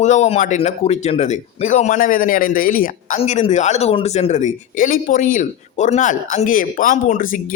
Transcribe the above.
உதவ மாட்டேன் என கூறி சென்றது. மிகவும் மனவேதனை அடைந்த எலி அங்கிருந்து அழுது கொண்டு சென்றது. எலி பொறியில் ஒரு நாள் அங்கே பாம்பு ஒன்று சிக்கி.